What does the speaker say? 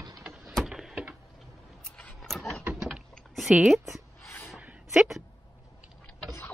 Sit. Sit.